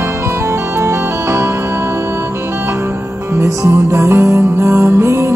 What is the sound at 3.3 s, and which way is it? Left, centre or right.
Music, right.